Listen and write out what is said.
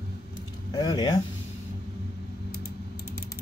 Earlier.